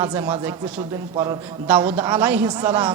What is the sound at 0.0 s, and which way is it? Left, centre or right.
A man's voice, centre.